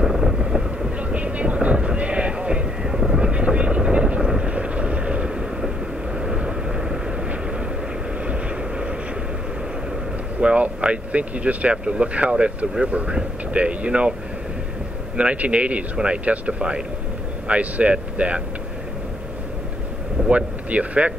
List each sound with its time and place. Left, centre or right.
0.0 s vehicle: centre
1.1 s music: right
4.4 s vehicle: right
8.3 s vehicle: right
10.4 s speech: right
15.1 s speech: right
20.2 s a sound: right